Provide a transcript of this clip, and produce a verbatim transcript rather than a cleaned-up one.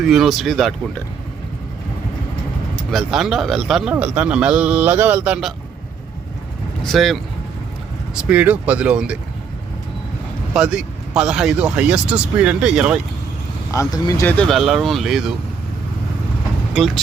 University దాటుకుంటే వెళ్తాండా వెళ్తాండా వెళ్తాండా మెల్లగా వెళ్తాండా. సేమ్ స్పీడు పదిలో ఉంది. పది పదహైదు హయ్యెస్ట్ స్పీడ్ అంటే ఇరవై, అంతకుమించి అయితే వెళ్ళడం లేదు. క్లచ్.